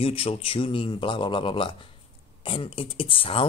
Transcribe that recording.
Neutral tuning, blah, blah, blah, blah, blah. And it sounds